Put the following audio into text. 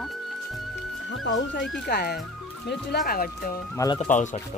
हा पाऊस आहे की काय? म्हणजे तुला काय वाटतं? मला तर पाऊस वाटतो.